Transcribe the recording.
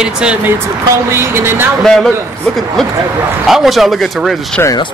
Made it to the pro league, and then now man, look. I want y'all to look at Terez's chain. That's